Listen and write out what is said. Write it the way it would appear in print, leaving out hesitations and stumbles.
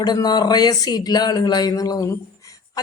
അവിടെ നിറയെ സീറ്റിലെ ആളുകളായി എന്നുള്ളതാണ്.